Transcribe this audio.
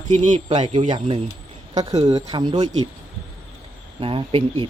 ที่นี่แปลกอยู่อย่างหนึ่งก็คือทำด้วยอิฐ นะเป็นอิฐ